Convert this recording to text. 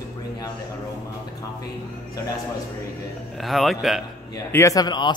To bring out the aroma of the coffee, so that's why it's really good. I like that. Yeah. You guys have an awesome.